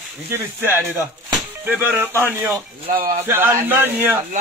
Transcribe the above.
يجيب السعر ده في بريطانيا، الله أكبر في ألمانيا. الله.